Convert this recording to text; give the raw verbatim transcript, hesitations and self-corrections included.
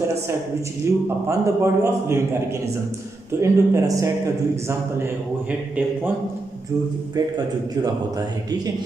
Parasite which live upon the body of living organism. तो endoparasite का जो example है वो है टेपवर्म, जो पेट का जो कीड़ा होता है, ठीक है।